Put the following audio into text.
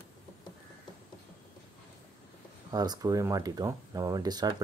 6 ஸ்க்ரூவையும் மாட்டிட்டோம். நம்ம வண்டி ஸ்டார்ட்.